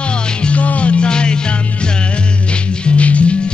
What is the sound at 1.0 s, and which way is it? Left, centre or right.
Music, left.